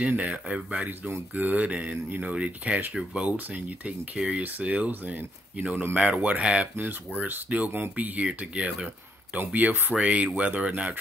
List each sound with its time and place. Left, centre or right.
0.2 s speech: right
1.3 s speech: right
2.9 s speech: centre
3.3 s speech: right
7.7 s speech: right
9.9 s speech: centre